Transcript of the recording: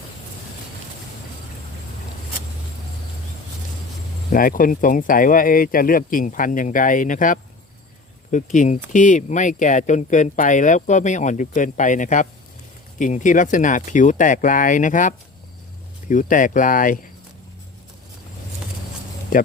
หลายคนสงสัยว่าจะเลือกกิ่งพันธุ์อย่างไรนะครับ คือกิ่งที่ไม่แก่จนเกินไปแล้วก็ไม่อ่อนจนเกินไปนะครับ กิ่งที่ลักษณะผิวแตกลายนะครับ ผิวแตกลาย จะ